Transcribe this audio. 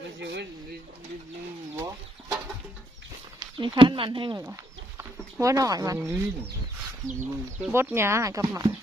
นี่คันมันให้งัว หัวหน่อยมัน บดหญ้ากับมัน